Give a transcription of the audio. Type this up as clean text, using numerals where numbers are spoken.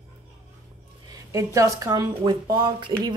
It does come with box. It even